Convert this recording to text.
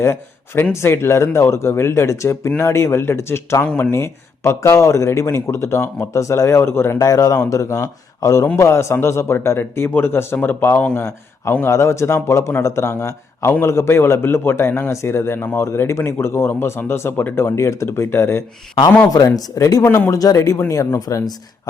Front சைட்லேருந்து அவருக்கு weld அடித்து, பின்னாடியும் வெல்டு அடித்து, ஸ்ட்ராங் பண்ணி பக்காவாக அவருக்கு ரெடி பண்ணி கொடுத்துட்டோம். மொத்த செலவே அவருக்கு ஒரு 2000 ரூபா தான் வந்திருக்கும். அவர் ரொம்ப சந்தோஷப்பட்டார். Tea board customer பாவங்க, அவங்க அதை வச்சு தான் பொழப்பு நடத்துகிறாங்க. அவங்களுக்கு போய் இவ்வளோ பில்லு போட்டால் என்னங்க செய்கிறது? நம்ம அவருக்கு ரெடி பண்ணி கொடுக்கவும் ரொம்ப சந்தோஷப்பட்டுட்டு வண்டி எடுத்துகிட்டு போயிட்டாரு. ஆமாம் ஃப்ரெண்ட்ஸ், ரெடி பண்ண முடிஞ்சால் ரெடி பண்ணிடணும் ஃப்ரெண்ட்ஸ்.